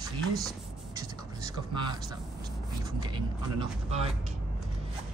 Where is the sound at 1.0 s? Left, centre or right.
Centre.